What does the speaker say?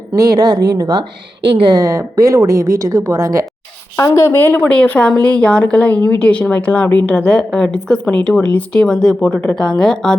நேராக ரேணுகா இங்கே வேலுவுடைய வீட்டுக்கு போகிறாங்க. அங்கே வேலுவுடைய ஃபேமிலி யாருக்கெல்லாம் இன்விடேஷன் வைக்கலாம் அப்படின்றத டிஸ்கஸ் பண்ணிவிட்டு ஒரு லிஸ்ட்டே வந்து போட்டுட்ருக்காங்க.